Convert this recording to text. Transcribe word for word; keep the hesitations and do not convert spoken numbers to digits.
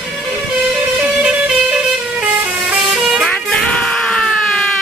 Mantap!